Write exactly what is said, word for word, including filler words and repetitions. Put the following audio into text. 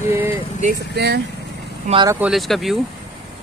ये देख सकते हैं हमारा कॉलेज का व्यू।